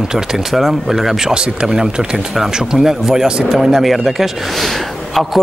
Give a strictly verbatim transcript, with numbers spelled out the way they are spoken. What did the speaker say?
Történt velem, vagy legalábbis azt hittem, hogy nem történt velem sok minden, vagy azt hittem, hogy nem érdekes, akkor.